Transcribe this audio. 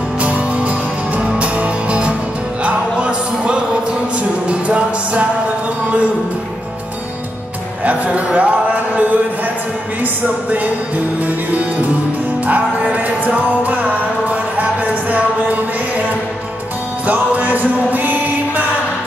I watched the world from to the dark side of the moon. After all, I knew it had to be something to do with you. I really don't mind what happens now and then, as long as you'll be mine.